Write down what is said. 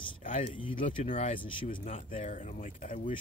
You looked in her eyes and she was not there, and I'm like, I wish.